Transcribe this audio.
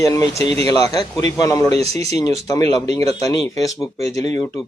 அண்மை செய்திகளாக குறிப்பாக நம்மளுடைய சிசி நியூஸ் தமிழ் அப்படிங்கிற தனி ஃபேஸ்புக் பேஜிலையும் யூடியூப்.